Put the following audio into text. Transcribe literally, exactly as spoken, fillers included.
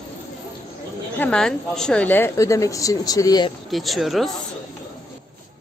Hemen şöyle ödemek için içeriye geçiyoruz.